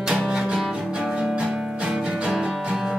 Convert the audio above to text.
(no speech)